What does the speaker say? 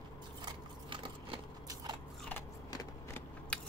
(no speech)